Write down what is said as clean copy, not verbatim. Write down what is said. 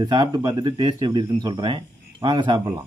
சாப்பிட்டு பார்த்துட்டு டேஸ்ட் எப்படி இருக்குன்னு சொல்கிறேன். வாங்க சாப்பிட்லாம்.